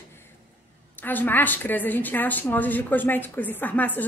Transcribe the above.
As máscaras a gente acha em lojas de cosméticos e farmácias.